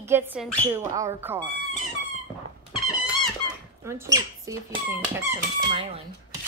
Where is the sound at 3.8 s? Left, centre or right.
Centre.